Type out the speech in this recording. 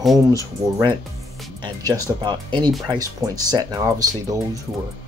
Homes will rent at just about any price point set. Now, obviously, those who are